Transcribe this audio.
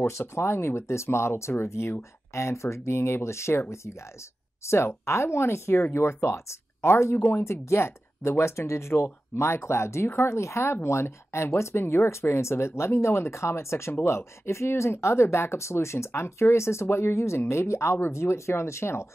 For supplying me with this model to review and for being able to share it with you guys. So I want to hear your thoughts. Are you going to get the Western Digital MyCloud? Do you currently have one, and what's been your experience of it? Let me know in the comment section below. If you're using other backup solutions, I'm curious as to what you're using. Maybe I'll review it here on the channel.